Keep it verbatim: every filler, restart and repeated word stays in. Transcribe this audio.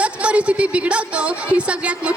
परिस्थिती बिघडवतो, ही सगळ्यात मोठी.